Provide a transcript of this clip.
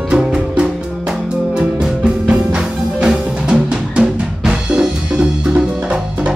(no speech)